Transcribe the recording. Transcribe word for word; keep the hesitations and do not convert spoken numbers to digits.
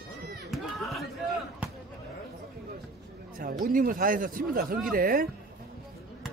자, 온 힘을 다해서 칩니다. 정기래.